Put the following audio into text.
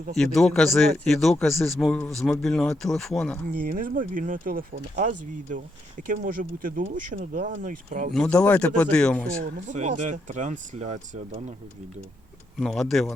І докази з мобільного телефона. Ні, не з мобільного телефону, а з відео, яке може бути долучено до даної справи. Це Ну, давайте буде подивимось. зафіксовано. Будь Це йде ласка. трансляція даного відео. Ну, а де вона?